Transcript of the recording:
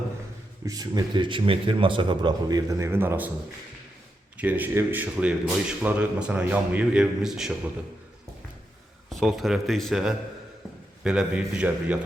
3 metr, 2 metr məsafə buraxılıb evdən evin arasında. Geniş ev, işıqlı evdir. Bax, işıqları məsələn yanmayıb, evimiz işıqlıdır. Sol tərəfdə isə belə bir digər bir yataq.